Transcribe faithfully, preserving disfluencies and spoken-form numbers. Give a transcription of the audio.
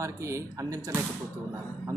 వారికి అందించలేకపోతూ ఉన్నారు.